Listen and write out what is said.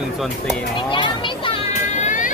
1/4อ๋อ